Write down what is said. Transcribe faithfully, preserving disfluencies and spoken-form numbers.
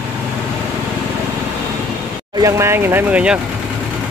Yamaha nhìn thấy mọi người nha.